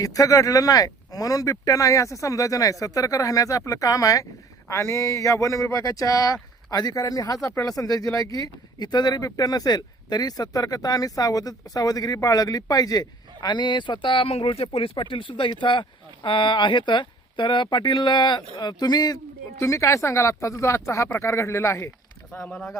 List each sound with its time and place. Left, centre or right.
0.0 s speech: left
19.5 s speech: left
22.3 s speech: left
22.5 s a man's voice: centre